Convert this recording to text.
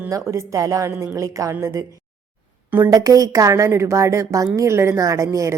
ഒരു സ്ഥലമാണ് നിങ്ങൾ ഈ കാണുന്നത്. മുണ്ടക്കൈ കാണാൻ ഒരുപാട് ഭംഗിയുള്ളൊരു നാട് തന്നെയായിരുന്നു.